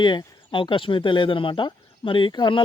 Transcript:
అవకాశం అయితే లేదనమాట. మరి ఈ కారణాల.